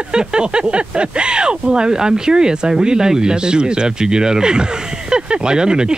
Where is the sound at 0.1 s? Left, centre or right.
Right.